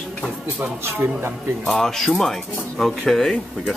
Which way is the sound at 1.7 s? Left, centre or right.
Centre.